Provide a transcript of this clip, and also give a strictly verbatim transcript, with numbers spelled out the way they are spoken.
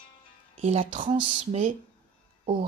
et la transmet au